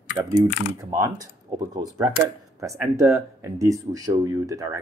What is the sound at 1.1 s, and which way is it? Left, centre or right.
Speech, centre.